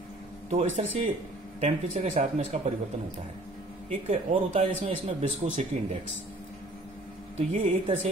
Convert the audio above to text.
तो इस तरह से टेम्परेचर के साथ में इसका परिवर्तन होता है। एक और होता है जिसमें इसमें विस्कोसिटी इंडेक्स, तो ये एक तरह से।